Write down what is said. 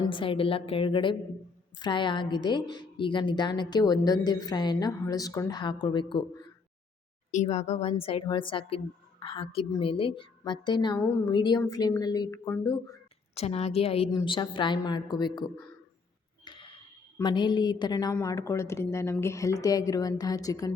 ಒಂದು ಸೈಡೆಲ್ಲ ಕೆಳಗಡೆ ಫ್ರೈ ಆಗಿದೆ. ಈಗ ನಿಧಾನಕ್ಕೆ ಒಂದೊಂದೇ ಫ್ರೈಯನ್ನು ಹೊಳಸ್ಕೊಂಡು ಹಾಕ್ಕೋಬೇಕು. ಇವಾಗ ಒಂದು ಸೈಡ್ ಹೊಳಸಿ ಹಾಕಿದ ಮೇಲೆ ಮತ್ತೆ ನಾವು ಮೀಡಿಯಮ್ ಫ್ಲೇಮ್ನಲ್ಲಿ ಇಟ್ಕೊಂಡು ಚೆನ್ನಾಗಿ 5 ನಿಮಿಷ ಫ್ರೈ ಮಾಡ್ಕೋಬೇಕು. ಮನೆಯಲ್ಲಿ ಈ ಥರ ನಾವು ಮಾಡ್ಕೊಳ್ಳೋದ್ರಿಂದ ನಮಗೆ ಹೆಲ್ತಿಯಾಗಿರುವಂತಹ ಚಿಕನ್.